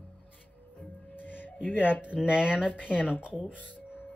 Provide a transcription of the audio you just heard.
You got the Nine of Pentacles.